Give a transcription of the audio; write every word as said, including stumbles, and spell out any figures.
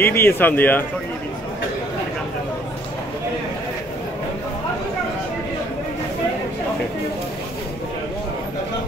İyi bir insandı ya. Çok iyi bir insan.